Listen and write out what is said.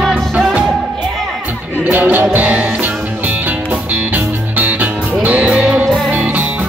Yeah. You dance. Yeah, dance.